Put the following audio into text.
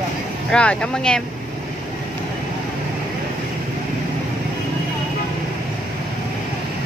Rồi, cảm ơn em.